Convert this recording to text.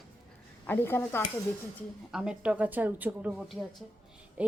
আর এখানে তো আছে দেখিয়েছি, আমের টক আছে আর উচ্ছে কুমড়ো বটি আছে। এই।